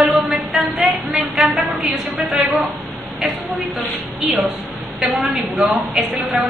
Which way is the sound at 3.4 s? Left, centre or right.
Right.